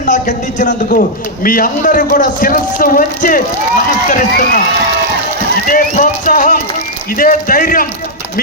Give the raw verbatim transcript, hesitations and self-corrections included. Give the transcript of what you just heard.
నాకు అందించినందుకు మీ అందరూ కూడా శిరస్సు వంచి నమస్కరిస్తున్నా. ఇదే ప్రోత్సాహం, ఇదే ధైర్యం.